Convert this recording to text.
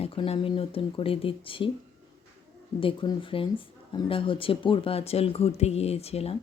এখন আমি নতুন করে দিচ্ছি। দেখুন ফ্রেন্ডস, আমরা হচ্ছে পূর্বাচল ঘুরতে গিয়েছিলাম।